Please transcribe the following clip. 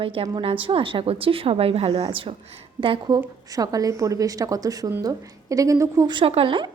সবাই কেমন আছো? আশা করছি সবাই ভালো আছো। দেখো সকালের পরিবেশটা কত সুন্দর। এটা কিন্তু খুব সকাল নয়,